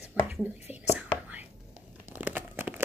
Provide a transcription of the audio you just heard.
This one's really famous, I don't know why.